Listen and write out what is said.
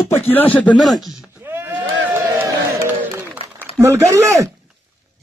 پکې راشه د نه راکېږي. ملګریه.